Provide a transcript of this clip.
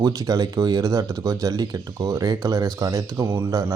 பூச்சிக்கலைக்கோ, எருதாட்டத்துக்கோ, ஜல்லிக்கட்டுக்கோ, ரேக்கல ரேஸ்க்கோ அனைத்துக்கும் உண்டான.